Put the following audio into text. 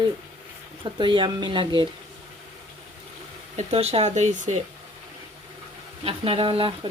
কত ইয়াম্মি লাগের, এত স্বাদ অইছে। আপনারা ওলা।